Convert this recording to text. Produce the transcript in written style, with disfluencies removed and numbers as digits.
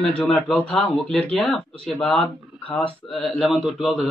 में जो मेरा 12th था वो क्लियर किया। उसके बाद खास 11th और 12th।